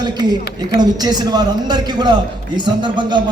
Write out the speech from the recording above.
ఇక్కడ విచ్చేసిన వారందరికీ కూడా ఈ సందర్భంగా.